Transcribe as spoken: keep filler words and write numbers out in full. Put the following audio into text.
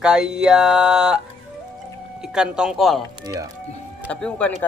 Kayak ikan tongkol. Iya. Tapi bukan ikan.